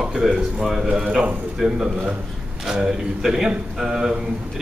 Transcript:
Takke dere som har rammet inn denne uttellingen.